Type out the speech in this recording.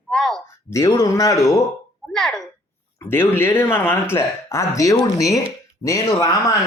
దేవుడు ఉన్నాడు, దేవుడు లేడని మనం అనట్లే. ఆ దేవుడిని నేను రామ.